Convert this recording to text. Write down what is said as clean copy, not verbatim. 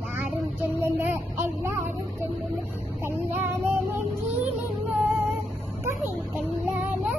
എല്ലാരും ചൊല്ലുന്ന, എല്ലാരും ചൊല്ലുന്ന, കല്യാണ നെഞ്ചിലിന്ന് കവി കല്യാണ.